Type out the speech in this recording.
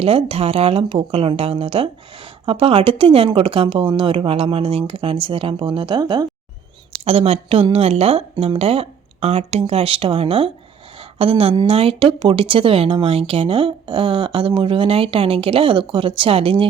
ധാരാളം പൂക്കളുണ്ടാകുന്നത്. അപ്പോൾ അടുത്ത് ഞാൻ കൊടുക്കാൻ പോകുന്ന ഒരു വളമാണ് നിങ്ങൾക്ക് കാണിച്ചു തരാൻ പോകുന്നത്. അത് മറ്റൊന്നുമല്ല, നമ്മുടെ ആട്ടിൻ കാഷ്ടമാണ്. അത് നന്നായിട്ട് പൊടിച്ചത് വേണം വാങ്ങിക്കാൻ. അത് മുഴുവനായിട്ടാണെങ്കിൽ അത് കുറച്ച് അലിഞ്ഞ്.